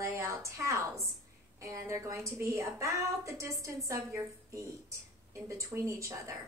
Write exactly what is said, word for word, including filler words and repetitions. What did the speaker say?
Lay out towels, and they're going to be about the distance of your feet in between each other.